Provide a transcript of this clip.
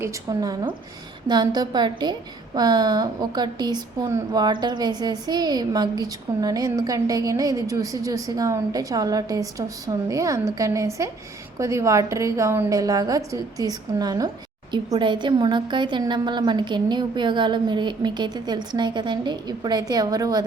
మగ్గించుకున్నాను. దాంతోపాటు ఒక tea spoon water వేసేసి మగ్గించుకున్నాను. ఎందుకంటే ఇది జ్యూసీ జ్యూసీగా ఉంటే చాలా టేస్ట్ వస్తుంది. అందుకనేసి కొద్ది వాటరీగా ఉండేలాగా తీసుకున్నాను. ఇప్పుడైతే మునక్కాయ తినడం వల్ల మనకి ఎన్ని ఉపయోగాలు మీకైతే తెలిసినాయి కదండి. ఇప్పుడైతే ఎవరు.